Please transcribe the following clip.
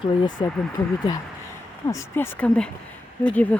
Jest, jakbym powiedziała. No, z pieskami ludzie.